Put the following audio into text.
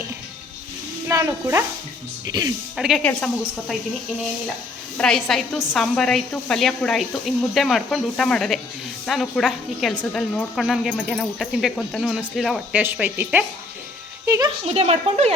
ನಾನು ಕೂಡ ಅಡುಗೆ ಕೆಲಸ ಮುಗಿಸ್ಕೊತಾ ಇದ್ದೀನಿ. ಇನ್ನೇನಿಲ್ಲ, ರೈಸ್ ಆಯಿತು, ಸಾಂಬಾರಾಯಿತು, ಪಲ್ಯ ಕೂಡ ಆಯಿತು. ಇನ್ನು ಮುದ್ದೆ ಮಾಡ್ಕೊಂಡು ಊಟ ಮಾಡೋದೆ. ನಾನು ಕೂಡ ಈ ಕೆಲಸದಲ್ಲಿ ನೋಡ್ಕೊಂಡು ನನಗೆ ಮಧ್ಯಾಹ್ನ ಊಟ ತಿನ್ನಬೇಕು ಅಂತಲೂ ಅನ್ನಿಸ್ಲಿಲ್ಲ, ಹೊಟ್ಟೆ ಹಶ್ವೈತೈತೆ. ಈಗ ಮುದ್ದೆ ಮಾಡಿಕೊಂಡು.